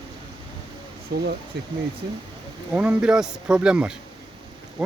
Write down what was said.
Sola çekme için Onun biraz problem var.